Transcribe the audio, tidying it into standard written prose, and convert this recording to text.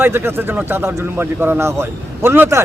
ভাইদের কাছে যেন চাঁদার জুলুমবাজি করা না হয়, অন্যথায়।